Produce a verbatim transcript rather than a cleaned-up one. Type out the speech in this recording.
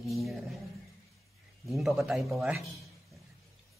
點駁個底部啊！